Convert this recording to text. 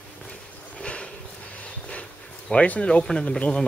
Why isn't it open in the middle of the